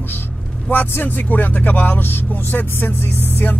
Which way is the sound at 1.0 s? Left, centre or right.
Left.